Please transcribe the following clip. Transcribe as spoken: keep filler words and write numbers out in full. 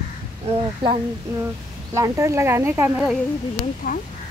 Plant planter लगाने का मेरा यही रीज़न था।